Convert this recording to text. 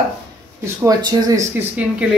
इसको अच्छे से इसकी स्किन के लिए।